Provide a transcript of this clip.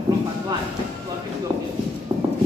Lompat one, 2 20.